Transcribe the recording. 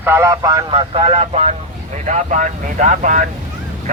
मसाला पान, मसाला पान, मीठा पान, मीठा पान।